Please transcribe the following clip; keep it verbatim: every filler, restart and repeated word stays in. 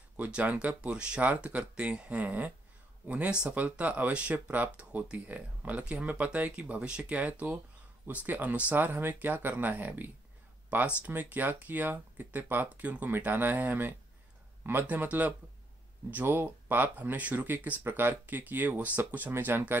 को जानकर पुरुषार्थ करते हैं, उन्हें सफलता अवश्य प्राप्त होती है। मतलब कि हमें पता है कि भविष्य क्या है, तो उसके अनुसार हमें क्या करना है। अभी पास्ट में क्या किया, कितने पाप किए, उनको मिटाना है हमें। मध्य मतलब जो पाप हमने शुरू किए किस प्रकार के किए, वो सब कुछ हमें जानकारी।